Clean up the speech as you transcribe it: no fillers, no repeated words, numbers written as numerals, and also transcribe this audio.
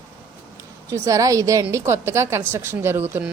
చూసారా, ఇదే అండి కొత్తగా కన్స్ట్రక్షన్ జరుగుతున్న.